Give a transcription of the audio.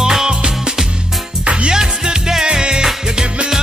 Yesterday you give me love.